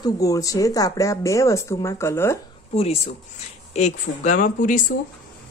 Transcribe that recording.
ગોળ છે, તો આપણે આ બે વસ્તુમાં કલર પૂરીશું. એક ફુગ્ગામાં પૂરીશું.